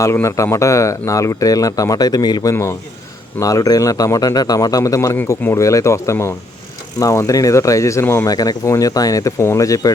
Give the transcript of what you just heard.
4.5 టమాటా, 4 ట్రేలున్నర టమాటా అయితే మిగిలిపోయింది మామ. 4 ట్రేలున్నర టమాటా అంటే ఆ టమాటా అమ్మితే మనకి ఇంకొక 3000 అయితే వస్తాయి మామ. నా వంతు నేను ఏదో ట్రై చేశాను మామ. మెకానిక్ ఫోన్ చేస్తే ఆయన అయితే ఫోన్లో చెప్పాడు.